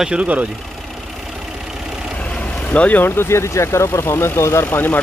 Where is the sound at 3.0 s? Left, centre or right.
Left.